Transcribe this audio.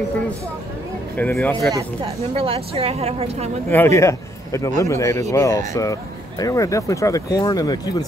And then you also got this. Remember last year I had a hard time with this? Oh yeah, and the lemonade as well. So I think we're gonna definitely try the corn and the Cuban.